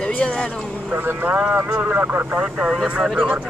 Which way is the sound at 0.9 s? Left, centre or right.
Right.